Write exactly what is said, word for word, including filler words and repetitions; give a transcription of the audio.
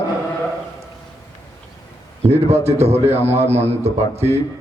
নির্বাচিত হলে আমার মনোনীত প্রার্থী।